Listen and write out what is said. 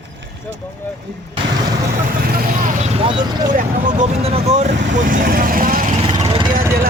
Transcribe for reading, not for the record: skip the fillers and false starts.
মদনপুর 1 নম্বর গোবিন্দনগর, পশ্চিমবাংলা, নদিয়া জেলা।